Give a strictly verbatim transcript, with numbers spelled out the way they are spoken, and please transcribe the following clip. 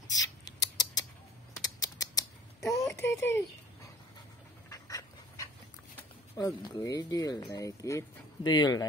Agoy, do you like it? Do you like